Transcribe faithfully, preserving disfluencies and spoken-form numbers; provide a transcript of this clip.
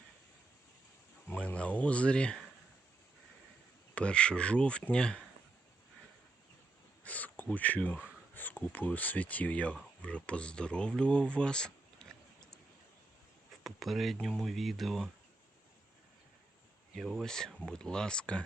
Ми на озері. перше жовтня. З кучею, з купою святів я вже поздоровлював вас в попередньому відео. І ось, будь ласка,